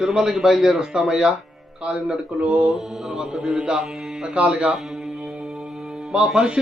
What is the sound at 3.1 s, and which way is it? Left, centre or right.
A man's voice, centre.